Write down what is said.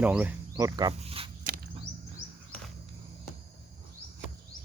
น้องเลยหมดกลับ